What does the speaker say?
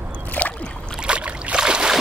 (no speech)